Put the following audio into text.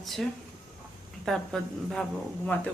তারপর ভাবো ঘুমাতে।